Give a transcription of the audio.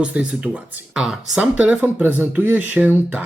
Z tej sytuacji. A sam telefon prezentuje się tak.